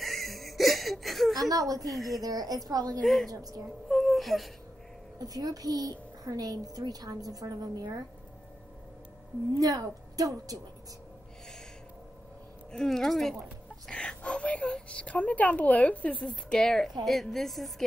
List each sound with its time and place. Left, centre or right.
0.0 s a sound: centre
1.4 s a woman's voice: right
1.9 s a woman's voice: centre
2.1 s a woman's voice: right
3.0 s a woman's voice: centre
3.3 s a woman's voice: right
3.9 s whimper: centre
5.2 s a woman's voice: right
9.6 s a woman's voice: right
12.7 s a woman's voice: centre
13.8 s a woman's voice: centre